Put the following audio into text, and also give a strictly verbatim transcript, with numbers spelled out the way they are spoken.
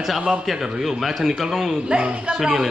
अच्छा अब आप क्या कर रही हो? मैं अच्छा निकल रहा हूँ सीढ़ियाँ।